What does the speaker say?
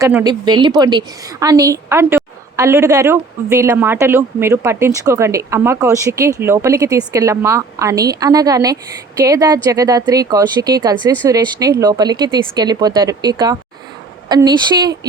ఇక్కడ నుండి వెళ్ళిపోండి అని అంటూ, అల్లుడు గారు వీళ్ళ మాటలు మీరు పట్టించుకోకండి, అమ్మ కౌశికి లోపలికి తీసుకెళ్ళమ్మా అని అనగానే కేదార్, జగదాత్రి, కౌశికి కలిసి సురేష్ని లోపలికి తీసుకెళ్ళిపోతారు. ఇక నిషి.